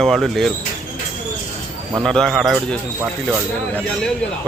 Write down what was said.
వాళ్ళు లేరు. మొన్నటిదాకా హడావిడి చేసిన పార్టీలు వాళ్ళు లేరు.